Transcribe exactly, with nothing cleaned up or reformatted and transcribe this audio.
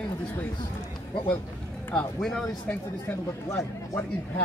Of this place? Well, well uh, we know this thanks to this temple, but why? What it has?